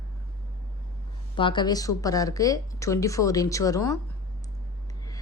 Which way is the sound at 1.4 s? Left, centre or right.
Centre.